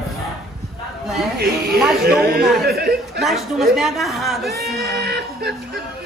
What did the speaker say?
Né? Nas dunas, bem agarrado assim, ó.